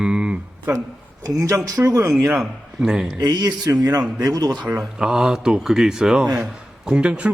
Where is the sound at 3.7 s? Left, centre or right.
Right.